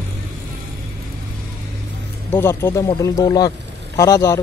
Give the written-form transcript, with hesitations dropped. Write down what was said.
2014 model, 2,18,000।